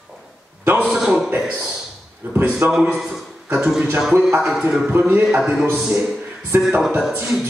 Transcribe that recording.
Dans ce contexte, le président Moïse Katumbi Chapwe a été le premier à dénoncer cette tentative.